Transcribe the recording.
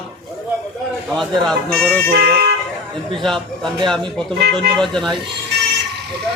আমাদের রাজনগরের গৌরব এমপি সাহেব, তাকে আমি প্রথমে ধন্যবাদ জানাই।